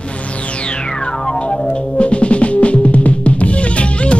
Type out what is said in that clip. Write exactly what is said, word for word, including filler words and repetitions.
(no speech)